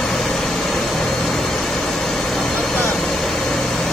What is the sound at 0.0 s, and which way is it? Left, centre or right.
Vehicle, centre.